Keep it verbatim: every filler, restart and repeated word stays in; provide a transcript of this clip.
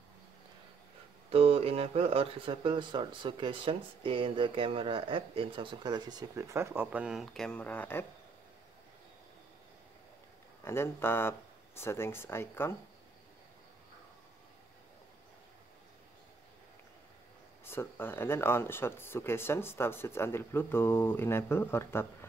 To enable or disable short suggestions in the camera app in Samsung Galaxy Z Flip five, open camera app and then tap settings icon. So, uh, and then on short suggestions, tap switch until blue to enable or tap.